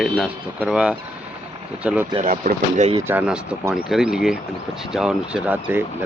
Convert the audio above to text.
નાસ્તો કરવા. તો ચલો ત્યારે આપણે પણ જઈએ, ચા નાસ્તો પાણી કરી લઈએ અને પછી જવાનું છે રાતે.